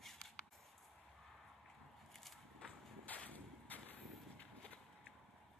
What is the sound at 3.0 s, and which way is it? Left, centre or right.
Vehicle, left.